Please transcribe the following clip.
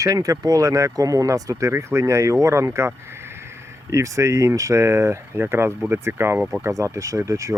Ченьке поле, на якому у нас тут і рихлення, і оранка, і все інше. Якраз буде цікаво показати, що і до чого.